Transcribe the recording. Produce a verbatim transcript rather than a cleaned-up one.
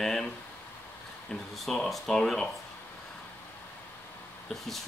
And it's also a story of the history.